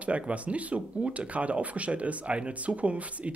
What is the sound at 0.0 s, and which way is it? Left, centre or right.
Speech, right.